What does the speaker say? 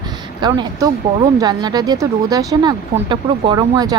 কারণ এত গরম, জানলাটা দিয়ে তো রোদ আসে না, ফোনটা পুরো গরম হয়ে যায়।